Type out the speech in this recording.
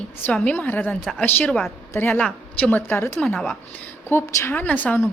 स्वामी महाराजांचा आशीर्वाद, तर ह्याला चमत्कारच म्हणावा. खूप छान असा अनुभव.